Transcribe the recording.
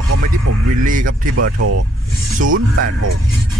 คอมเมนต์ที่ผมวิลลี่ครับที่เบอร์โทร 086